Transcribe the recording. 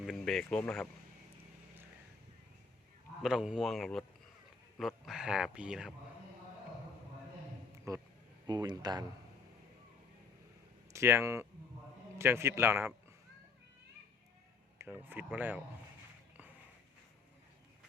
เป็นเบรกล้มนะครับ ไม่ต้องห่วงกับรถ5 ปีนะครับ รถอูอินตัน เคียงฟิตแล้วนะครับ เครื่องฟิตมาแล้ว